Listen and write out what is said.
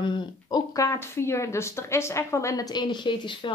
Ook kaart 4. Dus er is echt wel in het energetisch veld.